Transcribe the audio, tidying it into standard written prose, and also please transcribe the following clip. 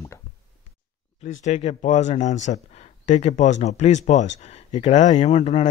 Please take a pause and answer. Take a pause now. Please pause. ఇక్కడ ఏమంటున్నాడు?